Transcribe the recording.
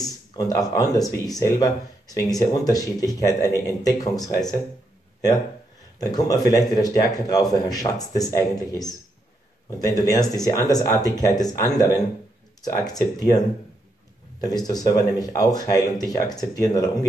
Und auch anders wie ich selber, deswegen ist ja Unterschiedlichkeit eine Entdeckungsreise, ja, dann kommt man vielleicht wieder stärker drauf, welcher Schatz das eigentlich ist. Und wenn du lernst, diese Andersartigkeit des anderen zu akzeptieren, dann wirst du selber nämlich auch heil und dich akzeptieren oder umgekehrt.